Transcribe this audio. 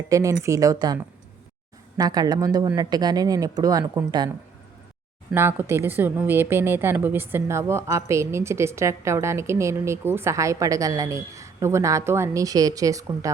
నేను ఫీల్ అవుతాను. నా కళ్ళ ముందు ఉన్నట్టుగానే నేను ఎప్పుడూ అనుకుంటాను. నాకు తెలుసు నువ్వు ఏ పెయిన్ అయితే అనుభవిస్తున్నావో ఆ పెయిన్ నుంచి డిస్ట్రాక్ట్ అవ్వడానికి నేను నీకు సహాయపడగలనని. నువ్వు నాతో అన్నీ షేర్ చేసుకుంటావు.